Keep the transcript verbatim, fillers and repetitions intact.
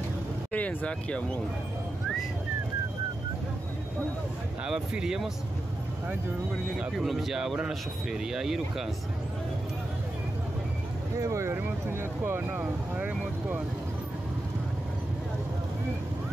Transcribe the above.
Renza haki ya Mungu. Abapfiriyemo se? Nanjye ubwo nibyo ndi Nta kuntu byabura na shoferi yayirukanse. Yewe, harimo utunyatwana, harimo utwana.